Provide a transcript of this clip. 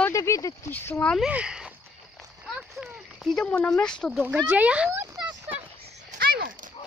Ovde videti slame. Idemo na mesto događaja. Ajmo!